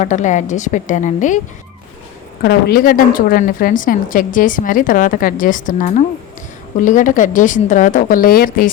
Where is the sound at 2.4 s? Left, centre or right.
Left.